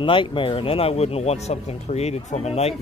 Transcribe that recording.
Nightmare, and then I wouldn't want something created from a nightmare.